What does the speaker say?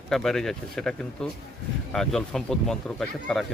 একটা ব্যারেজ আছে, সেটা কিন্তু জল সম্পদ মন্ত্রক আছে, তারা।